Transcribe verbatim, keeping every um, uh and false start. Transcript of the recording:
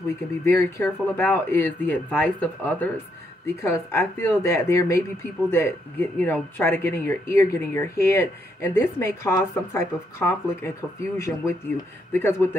We can be very careful about is the advice of others, because I feel that there may be people that get, you know, try to get in your ear, get in your head, and this may cause some type of conflict and confusion with you, because with the